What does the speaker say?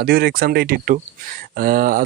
ആദ്യം ഒരു exam date ഇട്ടു.